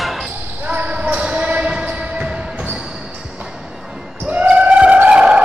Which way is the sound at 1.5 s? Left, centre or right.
Right.